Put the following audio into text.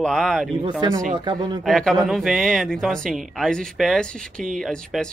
E você então, assim, não acaba não encontrando. Aí acaba não vendo. Então, assim, as espécies.